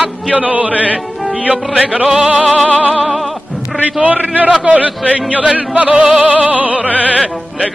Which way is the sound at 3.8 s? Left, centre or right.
Right.